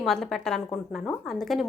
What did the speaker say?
మొదలు పెట్టాలనుకుంటున్నాను. అందుకని.